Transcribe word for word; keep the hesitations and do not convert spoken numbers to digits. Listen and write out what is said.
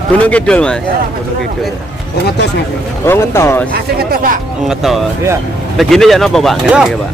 Gunung Kidul, Mas. Gunung Kidul. Oh, ngetos, Mas. Oh, ngetos. Asli ngetos, Pak. Ngetos. Iya. Begini ya napa, Pak? Ngeten iki, Pak.